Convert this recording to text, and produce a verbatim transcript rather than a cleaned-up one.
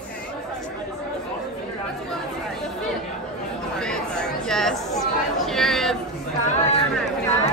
Yes. Period.